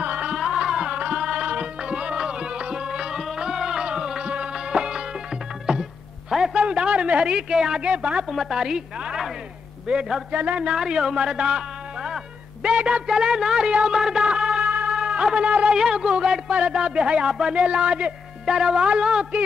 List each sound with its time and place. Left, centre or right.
0.0 s music: right; by 5.8 s centre
6.5 s a sound: centre
8.3 s a woman's voice: centre
10.3 s a man's voice: right
10.6 s a man's voice: centre
13.9 s music: centre
14.9 s a sound: centre
15.7 s a man's voice: centre
18.4 s speech: centre